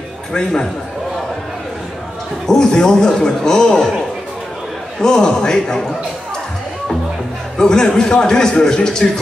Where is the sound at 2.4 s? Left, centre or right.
Centre.